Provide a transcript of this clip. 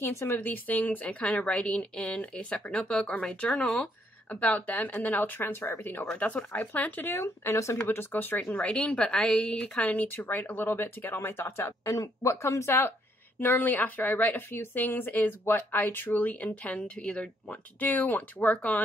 Some of these things and kind of writing in a separate notebook or my journal about them, and then I'll transfer everything over. That's what I plan to do. I know some people just go straight in writing, but I kind of need to write a little bit to get all my thoughts out. And what comes out normally after I write a few things is what I truly intend to either want to do, want to work on.